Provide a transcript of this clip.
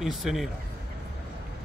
Inscenirao.